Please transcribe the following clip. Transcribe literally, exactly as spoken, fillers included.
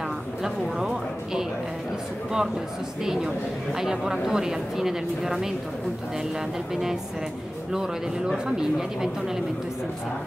Lavoro e eh, il supporto e il sostegno ai lavoratori al fine del miglioramento appunto del, del benessere loro e delle loro famiglie diventa un elemento essenziale.